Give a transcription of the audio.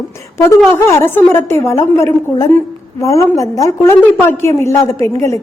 பொதுவாக அரச மரத்தை வலம் வந்தால் குழந்தை பாக்கியம் இல்லாத பெண்களுக்கு.